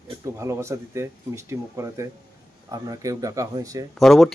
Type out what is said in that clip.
একটু ভালোবাসা দিতে, মিষ্টি মুখ করাতে আপনাকেও ডাকা হয়েছে। পরবর্তী।